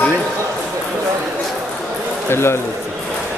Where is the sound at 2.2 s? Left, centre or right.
Left.